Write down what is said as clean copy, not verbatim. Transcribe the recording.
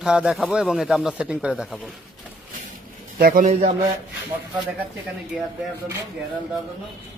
দেখাবো এবং এটা আমরা সেটিং করে দেখাবো। তো এখন এই যে আমরা মোটরটা দেখাচ্ছি, এখানে গিয়ার দেওয়ার জন্য, গিয়ার দেওয়ার জন্য।